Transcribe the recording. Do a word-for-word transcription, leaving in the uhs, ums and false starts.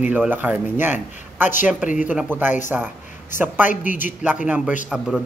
Ni Lola Carmen yan. At syempre dito na po tayo sa sa five digit lucky numbers abroad.